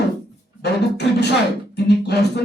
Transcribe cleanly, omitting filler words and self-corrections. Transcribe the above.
বড় দুঃখের বিষয়, তিনি করছেন।